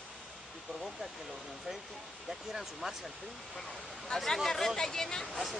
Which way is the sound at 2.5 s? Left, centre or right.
Centre.